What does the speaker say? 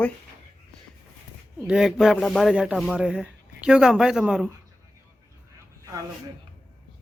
જો એક ભાઈ આપણા બારે જ આટા મારે છે. કયું ગામ ભાઈ તમારું?